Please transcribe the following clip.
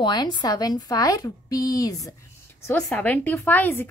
75 rupees. So 75 is